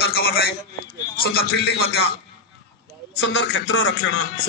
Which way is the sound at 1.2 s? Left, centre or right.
Left.